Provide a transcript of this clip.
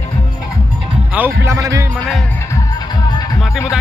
ଆଉ ପିଲାମାନେ ବି ମାନେ ମାତି ମୁତା।